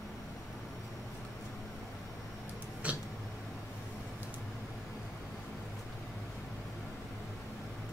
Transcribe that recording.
(no speech)